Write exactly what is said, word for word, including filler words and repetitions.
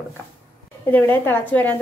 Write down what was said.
കൊടുക്കാം. ഇതിവിടെ തിളച്ച് വരാൻ.